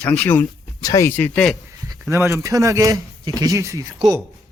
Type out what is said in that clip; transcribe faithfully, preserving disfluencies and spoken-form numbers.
장시간 차에 있을 때 그나마 좀 편하게 이제 계실 수 있고.